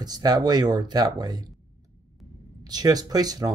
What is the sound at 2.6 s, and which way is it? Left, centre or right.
Speech, centre.